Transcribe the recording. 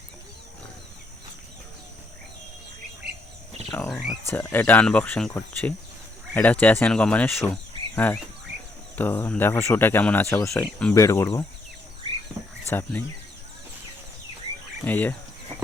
ও আচ্ছা, এটা আনবক্সিং করছি। এটা হচ্ছে এশিয়ান কোম্পানির শু। হ্যাঁ, তো দেখো শুটা কেমন আছে, অবশ্যই বের করবো, চাপ নেই। এই যে।